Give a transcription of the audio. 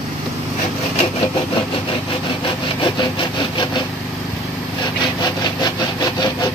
(no speech)